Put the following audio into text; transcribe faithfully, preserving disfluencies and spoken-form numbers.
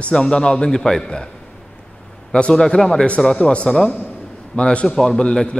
Islomdan oldingi paytda. Rasuli Akram alayhisolatu vassalom mana shu folbinliklar.